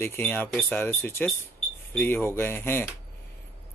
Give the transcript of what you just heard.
देखिए यहाँ पे सारे स्विचेस फ्री हो गए हैं।